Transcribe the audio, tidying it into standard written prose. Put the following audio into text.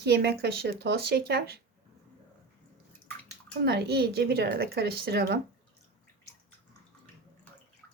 2 yemek kaşığı toz şeker. Bunları iyice bir arada karıştıralım.